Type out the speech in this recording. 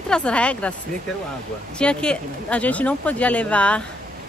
Outras regras, Quero água. Tinha que a gente não podia levar.